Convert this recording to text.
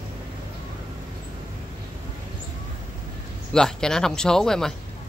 Rồi cho nó thông số của em ơi.